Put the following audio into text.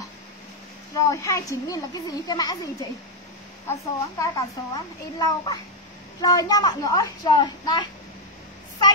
Rồi 29.000 là cái gì? Cái mã gì chị? Còn số, coi còn số, in lâu quá. Rồi nha mọi người ơi, rồi đây. Xanh.